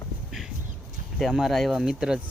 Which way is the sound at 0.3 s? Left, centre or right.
Centre.